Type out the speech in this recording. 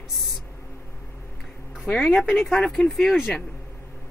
Clearing up any kind of confusion.